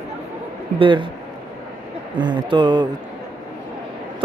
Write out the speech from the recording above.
Ver todo.